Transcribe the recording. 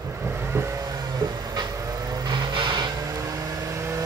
(no speech)